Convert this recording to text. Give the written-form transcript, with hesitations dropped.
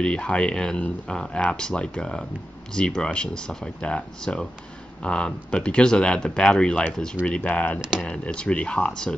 High-end apps like ZBrush and stuff like that. So, but because of that, the battery life is really bad and it's really hot. So